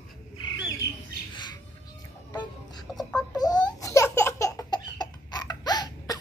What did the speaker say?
Kopi.